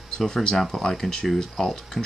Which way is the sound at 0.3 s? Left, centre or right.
Left.